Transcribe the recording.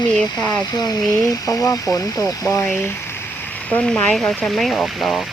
มีค่ะช่วงนี้เพราะว่าฝนตกบ่อย ต้นไม้เขาจะไม่ออกดอก